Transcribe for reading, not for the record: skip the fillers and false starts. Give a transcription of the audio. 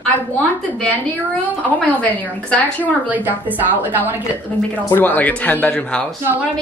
I want the vanity room. I want my own vanity room because I actually want to really deck this out. Like I want to get it, like make it all. What do you want, like a 10-bedroom house? No, I want to